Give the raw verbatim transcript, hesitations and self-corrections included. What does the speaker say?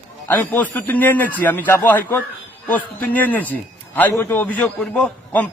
আমি প্রস্তুতি নিয়ে নিয়েছি, আমি যাবো হাইকোর্ট, প্রস্তুতি নিয়ে নিয়েছি, হাইকোর্টে অভিযোগ করব।